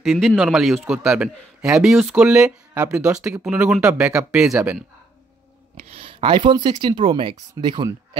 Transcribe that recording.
3 দিন normal use করতে পারবেন। হেভি ইউজ করলে আপনি 10 থেকে 15 ঘন্টা ব্যাকআপ পেয়ে যাবেন। IPhone 16 pro max দেখুন।